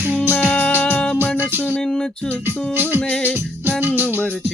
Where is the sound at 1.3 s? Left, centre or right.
Right.